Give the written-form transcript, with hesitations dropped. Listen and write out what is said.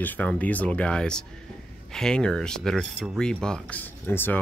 Just found these little guys, hangers that are $3. And so